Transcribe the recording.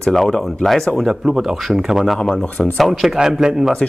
Lauter und leiser und der blubbert auch schön. Kann man nachher mal noch so einen Soundcheck einblenden, was ich